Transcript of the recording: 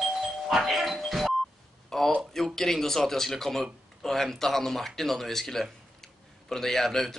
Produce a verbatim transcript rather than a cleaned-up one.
Ja, Jocke ringde och sa att jag skulle komma upp och hämta han och Martin då när vi skulle på den där jävla.